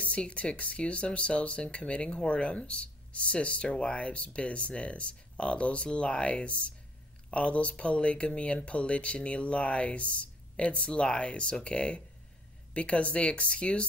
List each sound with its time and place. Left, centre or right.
0.0 s speech: left